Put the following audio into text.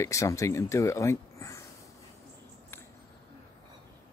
Pick something and do it, I think.